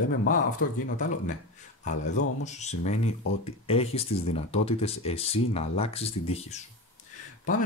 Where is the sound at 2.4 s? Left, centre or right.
Centre.